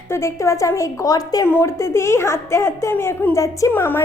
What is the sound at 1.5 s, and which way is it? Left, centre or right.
A woman's voice, left.